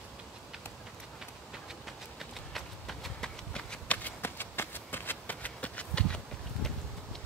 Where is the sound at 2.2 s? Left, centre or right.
Centre.